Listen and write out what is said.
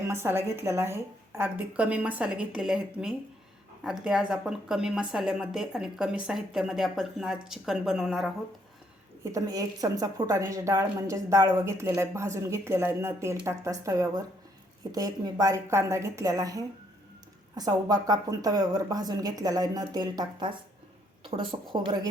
मसाला घेतलेला आहे. अगदी कमी मसाले घेतलेले आहेत मी. अगदी आज आपण कमी मसाल्यामध्ये आणि कमी साहित्यामध्ये आपण आज चिकन बनवणार आहोत. इथं मी एक चमचा फुटाण्याची डाळ म्हणजेच डाळवं घेतलेला आहे, भाजून घेतलेला आहे न तेल टाकताच तव्यावर. इथं एक मी बारीक कांदा घेतलेला आहे, असा उभा कापून तव्यावर भाजून घेतलेला आहे न तेल टाकताच. थोडंसं खोबरं.